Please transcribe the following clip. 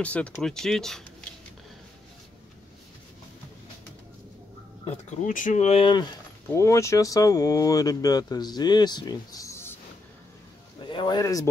Открутить. Откручиваем по часовой, ребята. Здесь винт. Левая резьба.